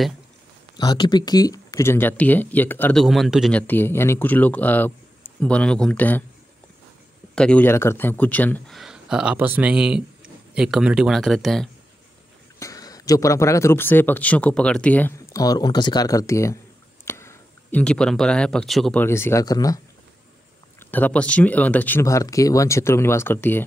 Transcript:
Hockey पिक्की जो जनजाति है ये एक अर्धघुमंतु जनजाति है, यानी कुछ लोग वनों में घूमते हैं, करके गुजारा करते हैं, कुछ जन आपस में ही एक कम्युनिटी बना कर रहते हैं, जो परंपरागत रूप से पक्षियों को पकड़ती है और उनका शिकार करती है। इनकी परंपरा है पक्षियों को पकड़ के शिकार करना तथा पश्चिमी एवं दक्षिण भारत के वन क्षेत्रों में निवास करती है।